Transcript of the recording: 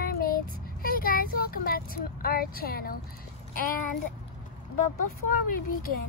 Mermaids. Hey guys, welcome back to our channel. But before we begin,